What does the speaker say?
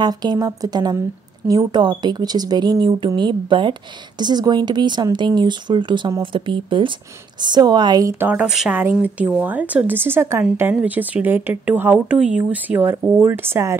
Have came up with an new topic which is very new to me, but this is going to be something useful to some of the peoples. So I thought of sharing with you all. So this is a content which is related to how to use your old saree.